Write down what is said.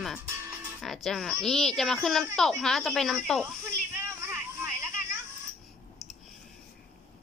อาจจะมานี่จะมาขึ้นน้ำตกฮะ จะไปน้ำตก ขึ้นลิฟต์แล้วเรามาถ่ายใหม่แล้วกันเนาะ